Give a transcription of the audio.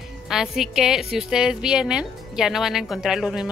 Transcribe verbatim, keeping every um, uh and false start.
Así que si ustedes vienen, ya no van a encontrar los mismos.